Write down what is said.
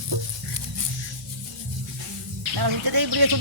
நாங்கள் மிச்சத்தை இப்படியே.